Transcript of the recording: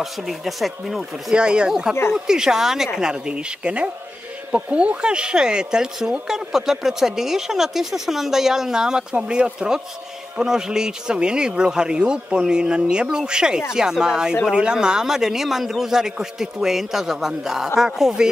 Slih 10 minut, da se pokuha, ko tižanek narediš, ne? Pokuhaš tel cuker, potem precediš, na tisto so nam dajali nama, ko smo bili otroci, po eno žličico, vem, ni bilo harjupo, ni bilo všeč, ja, ma je govorila mama, da ni manj drugega rekonstituenta za vam dati. A, ko.